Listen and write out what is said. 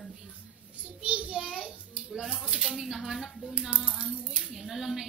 Si PJ. Wala na kasi kami nahanap doon na ano eh. Yan na lang na.